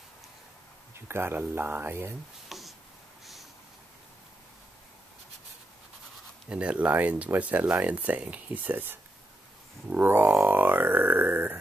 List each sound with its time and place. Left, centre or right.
0.9 s speech: right
2.5 s writing: centre
6.5 s speech: centre
10.4 s grunt: right